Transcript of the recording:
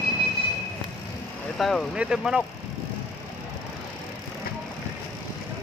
Ay tayo, native manok.